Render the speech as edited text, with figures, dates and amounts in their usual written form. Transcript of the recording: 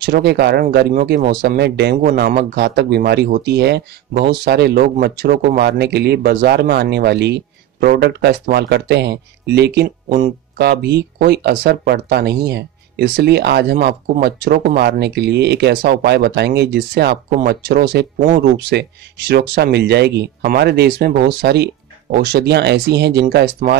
मच्छरों के कारण गर्मियों के मौसम में डेंगू नामक घातक बीमारी होती है। बहुत सारे लोग मच्छरों को मारने के लिए बाजार में आने वाली प्रोडक्ट का इस्तेमाल करते हैं, लेकिन उनका भी कोई असर पड़ता नहीं है। इसलिए आज हम आपको मच्छरों को मारने के लिए एक ऐसा उपाय बताएंगे जिससे आपको मच्छरों से पूर्ण रूप से सुरक्षा मिल जाएगी। हमारे देश में बहुत सारी औषधियाँ ऐसी हैं जिनका इस्तेमाल